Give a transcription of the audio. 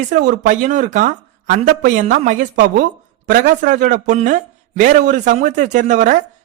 வயசுல ஒரு பையனும் இருக்கான். அந்த பையன் தான் மகேஷ் பாபு. பிரகாஷ்ராஜோட பொண்ணு வேற ஒரு சமூகத்தை சேர்ந்தவரை.